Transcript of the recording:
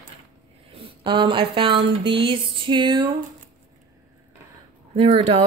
I found these two. They were $1.